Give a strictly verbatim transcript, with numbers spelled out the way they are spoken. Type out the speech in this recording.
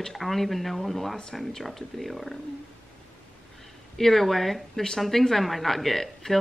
I don't even know when the last time I dropped a video early. Either way, there's some things I might not get. Feel